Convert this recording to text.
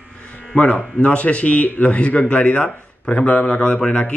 Bueno, no sé si lo veis con claridad. Por ejemplo, ahora me lo acabo de poner aquí.